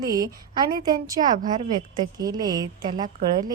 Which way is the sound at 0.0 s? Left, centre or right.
Centre.